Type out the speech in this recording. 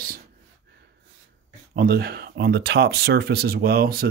On the top surface as well, so